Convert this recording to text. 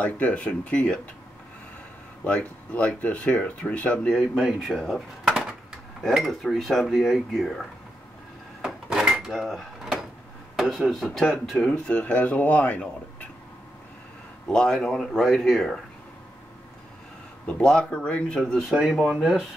Like this and key it. Like this here, 378 Mainshaft and a 378 gear. And this is the 10 tooth that has a line on it. Line on it right here. The blocker rings are the same on this.